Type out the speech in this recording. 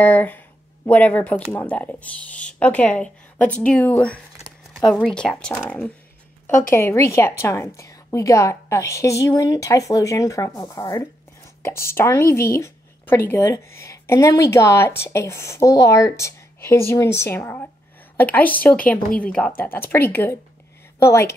Whatever Pokemon that is. Okay, let's do a recap time. Okay, recap time. We got a Hisuian Typhlosion promo card. We got Starmie V, pretty good. And then we got a full art Hisuian Samurott. Like, I still can't believe we got that. That's pretty good. But, like,